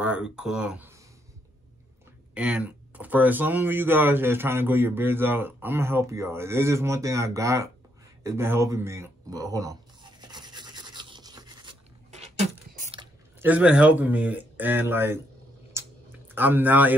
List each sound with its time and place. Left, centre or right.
0.0 s speech: centre
2.3 s speech: centre
8.2 s a sound: centre
13.4 s speech: centre
15.8 s clicking: centre
16.3 s speech: centre